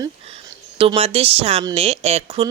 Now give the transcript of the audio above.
তোমাদের সামনে এখন।